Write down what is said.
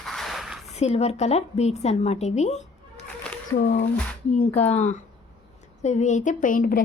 Silver colour beads అనమాట ఇవి. So ఇంకా ఇవి అయితే పెయింట్ బ్రష్.